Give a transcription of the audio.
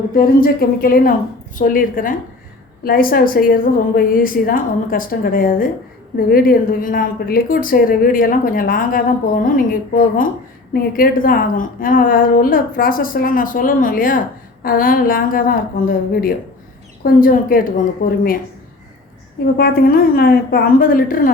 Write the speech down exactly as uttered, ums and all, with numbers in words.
தெரிஞ்ச கெமிக்கலே நான் சொல்லியிருக்கிறேன். லைசால் செய்கிறதும் ரொம்ப ஈஸி தான், ஒன்றும் கஷ்டம் கிடையாது. இந்த வீடியோ இந்த நான் இப்போ லிக்விட் செய்கிற வீடியோலாம் கொஞ்சம் லாங்காக தான் போகணும், நீங்கள் போகும், நீங்கள் கேட்டு தான் ஆகணும். ஏன்னா அதில் உள்ள ப்ராசஸ் எல்லாம் நான் சொல்லணும் இல்லையா, அதனால் லாங்காக தான் இருக்கும் அந்த வீடியோ. கொஞ்சம் கேட்டுக்கோங்க பொறுமையாக. இப்போ பார்த்தீங்கன்னா நான் இப்போ ஐம்பது லிட்ரு நான்.